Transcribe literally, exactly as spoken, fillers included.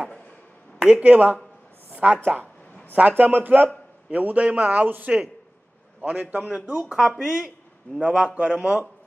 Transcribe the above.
એ કેવા? સાચા. સાચા મતલબ એ ઉદયમાં આવશે અને તમને દુઃખ આપી નવા કર્મ.